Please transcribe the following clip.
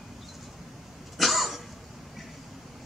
(no speech)